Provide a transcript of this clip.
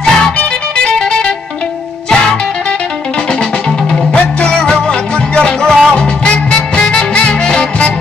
Went to the river, I couldn't get across.